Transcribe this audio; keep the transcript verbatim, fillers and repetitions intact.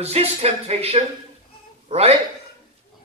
Resist temptation, right?